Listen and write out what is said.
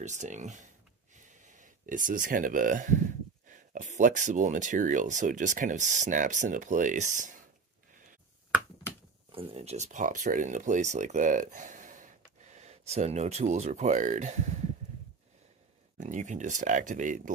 Interesting. This is kind of a flexible material, so it just kind of snaps into place. And then it just pops right into place like that. So no tools required. And you can just activate the